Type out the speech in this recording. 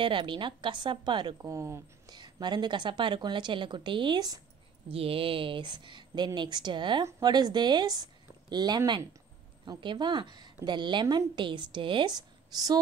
அப்படின்னா கசப்பாக இருக்கும். மருந்து கசப்பாக இருக்கும்ல செல்லக்குட்டீஸ்? Yes. Then next, what is this? Lemon. ஓகேவா? The lemon taste is so.